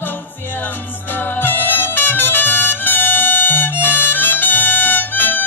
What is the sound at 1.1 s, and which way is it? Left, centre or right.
Music, left.